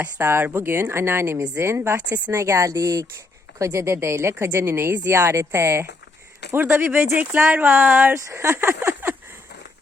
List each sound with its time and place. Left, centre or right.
0.2 s speech: right
2.0 s speech: centre
2.3 s speech: right
8.1 s speech: right